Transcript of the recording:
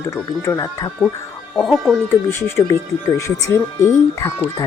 রবীন্দ্রনাথ ঠাকুর, অগণিত বিশিষ্ট ব্যক্তিত্ব এসেছেন এই ঠাকুর।